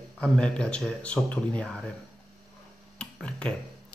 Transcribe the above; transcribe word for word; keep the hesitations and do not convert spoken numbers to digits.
A me piace sottolineare. Perché?